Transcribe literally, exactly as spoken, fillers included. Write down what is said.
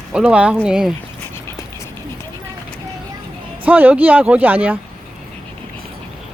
얼른 와, 홍이. 서 여기야, 거기 아니야.